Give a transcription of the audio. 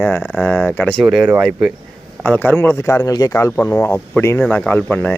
கடைசி ஒரே ஒரு வாய்ப்பு, அந்த கருங்குளத்துக்காரங்களுக்கே கால் பண்ணுவோம் அப்படின்னு நான் கால் பண்ணேன்.